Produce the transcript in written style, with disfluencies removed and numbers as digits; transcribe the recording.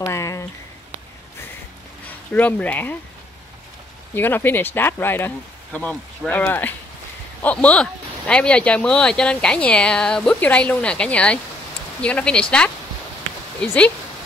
Là rơm rạ. You gonna finish that right? Come on, it's raining. Alright. Ồ, mưa. Đây, bây giờ trời mưa cho nên cả nhà bước vô đây luôn nè cả nhà ơi. You gonna finish that? Easy.